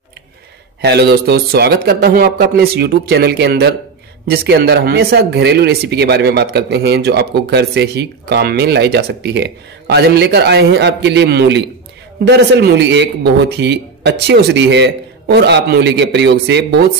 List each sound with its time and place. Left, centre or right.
0.7 s speech: right